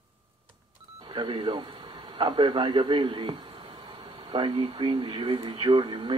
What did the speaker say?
Capito? Vabbè, ma i capelli fai ogni 15-20 giorni, un